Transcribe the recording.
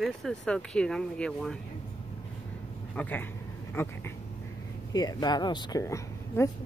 This is so cute. I'm gonna get one. Okay. Okay. Yeah, bottle screw. This.